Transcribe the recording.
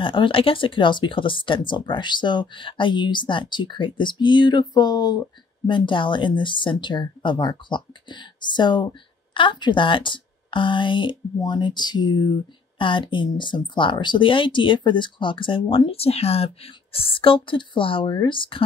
Or I guess it could also be called a stencil brush. So I used that to create this beautiful mandala in the center of our clock. So after that, I wanted to add in some flowers. So the idea for this clock is I wanted to have sculpted flowers,